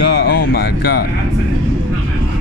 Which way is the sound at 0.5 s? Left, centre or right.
Left.